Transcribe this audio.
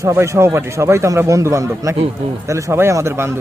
সবাই সহপাঠী, সবাই তো আমরা বন্ধু বান্ধব নাকি? তাহলে সবাই আমাদের বান্ধব।